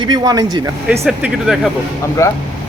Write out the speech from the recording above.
EB1 engine. এই set থেকে একটু দেখাবো আমরা।